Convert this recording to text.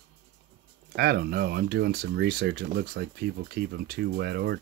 I don't know. I'm doing some research. It looks like people keep them too wet or